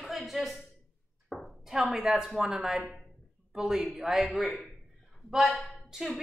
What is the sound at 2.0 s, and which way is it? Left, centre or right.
Speech, centre.